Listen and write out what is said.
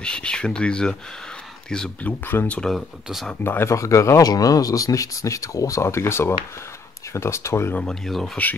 Ich finde diese Blueprints oder das hat eine einfache Garage, ne? Es ist nichts Großartiges, aber ich finde das toll, wenn man hier so verschiedene